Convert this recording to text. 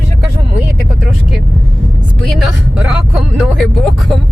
Вже кажу, ми тако трошки спина раком, ноги боком.